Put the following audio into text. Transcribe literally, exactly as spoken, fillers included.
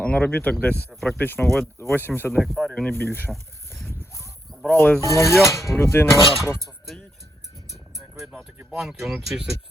Наробіток десь практично вісімдесят гектарів, не більше. Брали з нов'я, у людини вона просто стоїть. Як видно, такі банки, внутрі все.